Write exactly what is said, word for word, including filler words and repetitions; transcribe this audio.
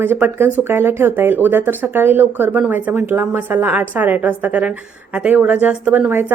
म्हणजे पटकन सुकायला ठेवता येईल. उद्या तर सकाळी लवकर बनवायचा म्हटला मसाला आठ साडेआठ वाजता, कारण आता एवढा जास्त बनवायचा.